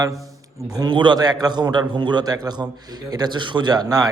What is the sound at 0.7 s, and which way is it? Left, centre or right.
A man's voice, centre.